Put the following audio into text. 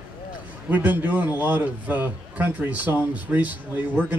We've been doing a lot of country songs recently. We're going